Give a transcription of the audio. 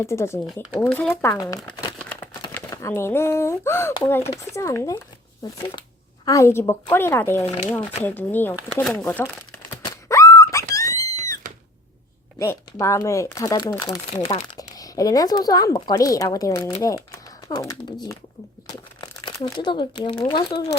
뜯어지는데? 오, 살렸당. 안에는 헉, 뭔가 이렇게 푸짐한데? 뭐지? 아, 여기 먹거리라 되어 있네요. 제 눈이 어떻게 된 거죠? 아! 네, 마음을 가다듬고 왔습니다. 여기는 소소한 먹거리라고 되어 있는데, 뭐지 이거 뭐지? 한번 뜯어볼게요. 뭐가 소소?